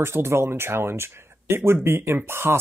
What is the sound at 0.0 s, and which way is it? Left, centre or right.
Speech, right.